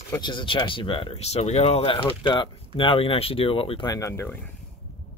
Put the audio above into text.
which is a chassis battery. So we got all that hooked up. Now we can actually do what we planned on doing.